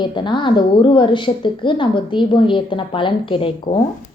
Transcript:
ஏற்றினா அந்த ஒரு வருஷத்துக்கு நம்ம தீபம் ஏற்றின பலன் கிடைக்கும்.